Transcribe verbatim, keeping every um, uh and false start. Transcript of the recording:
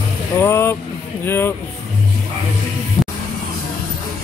Up, yep.